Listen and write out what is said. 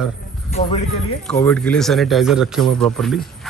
Covid के लिए sanitiser रखे हुए प्रॉपरली।